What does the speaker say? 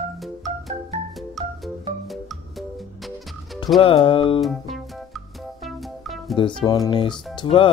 12. This one is 12.